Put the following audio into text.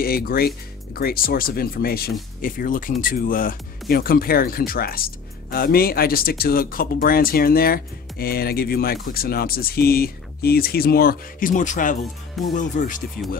A great, great source of information if you're looking to compare and contrast. Me, I just stick to a couple brands here and there, and I give you my quick synopsis. He's more traveled, more well versed, if you will.